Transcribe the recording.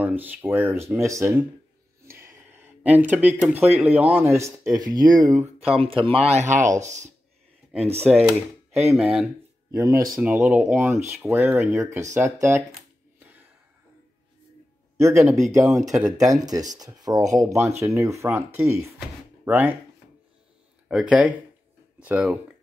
Orange squares missing. And to be completely honest, if you come to my house and say, hey man, you're missing a little orange square in your cassette deck, you're going to be going to the dentist for a whole bunch of new front teeth, right? Okay, so.